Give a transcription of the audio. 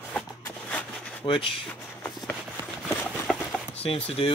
which seems to do